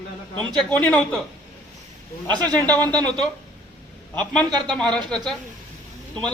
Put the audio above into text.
तुमचे कोणी नव्हतं, असं झेंडावंदन होतो. अपमान करता महाराष्ट्राचा. तुम्हाला.